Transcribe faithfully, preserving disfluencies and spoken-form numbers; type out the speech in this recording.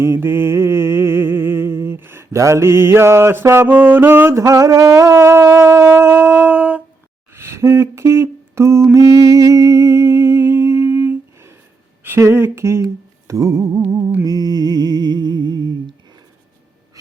দে dahlia শ্রাবণ ধারা, সে কি তুমি, সে কি তুমি?